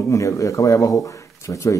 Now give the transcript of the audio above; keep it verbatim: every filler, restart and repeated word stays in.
Umuntu yakaba yabaho kiba kibaye.